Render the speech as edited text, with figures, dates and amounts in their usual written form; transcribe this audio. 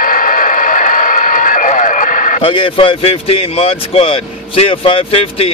Okay, 515, Mod Squad. See you 515.